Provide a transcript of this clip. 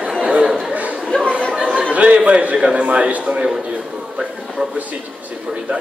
Вже і бейджика немає, і штани у дірку. Так пропустіть всіх повідать.